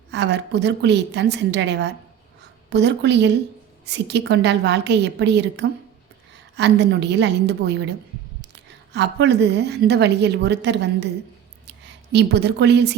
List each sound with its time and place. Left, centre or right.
0.1 s a woman's voice: right
8.9 s a woman's voice: right
12.1 s a woman's voice: right